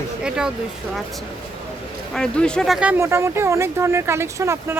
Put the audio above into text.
এটাও 200। আচ্ছা, মানে 200 টাকায় মোটামুটি অনেক ধরনের কালেকশন আপনারা।